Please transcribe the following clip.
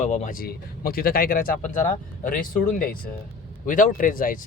बाबा माझी. मग तिथं काय करायचं आपण? जरा रेस सोडून द्यायचं, विदाऊट रेस जायचं.